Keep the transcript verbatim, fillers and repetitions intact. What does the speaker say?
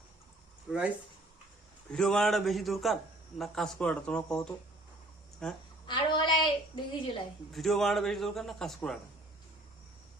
তো guys, video বানানোটা বেশি দরকার না কাজ করাটা, তোমরা কও তো? হ্যাঁ। আর ওলাই বেশি জুলাই। ভিডিও বানানোটা বেশি দরকার না কাজ করাটা?